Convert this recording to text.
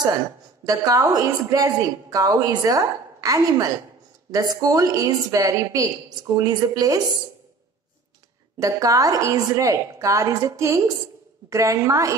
The cow is grazing. Cow is a animal. The school is very big. School is a place. The car is red. Car is a things. Grandma